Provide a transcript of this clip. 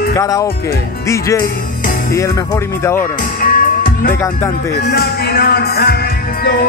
Karaoke, DJ y el mejor imitador de cantantes.